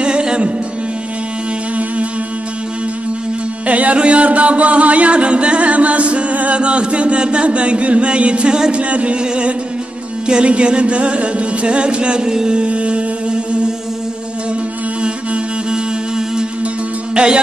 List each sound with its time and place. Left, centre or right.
0.0 s music: right
3.6 s chant: right
8.7 s music: right
15.0 s music: right